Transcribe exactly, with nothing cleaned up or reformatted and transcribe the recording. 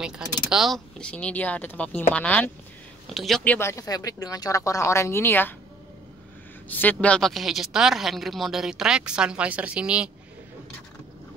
Mechanical. Di sini dia ada tempat penyimpanan. Untuk jok dia bahannya fabric dengan corak warna oranye gini ya. Seat belt pakai adjuster, hand grip mode retract, sun visor sini.